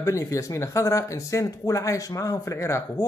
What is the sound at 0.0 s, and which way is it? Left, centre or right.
Speech, left.